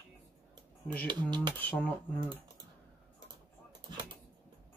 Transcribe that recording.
Sono.